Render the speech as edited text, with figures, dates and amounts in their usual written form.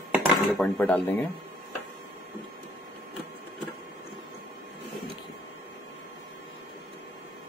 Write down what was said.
अगले पॉइंट पर डाल देंगे।